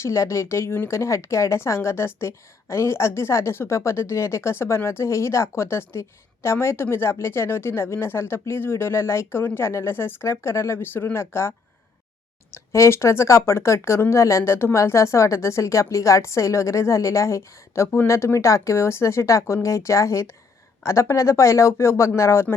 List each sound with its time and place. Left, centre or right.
0.0 s a woman's voice: left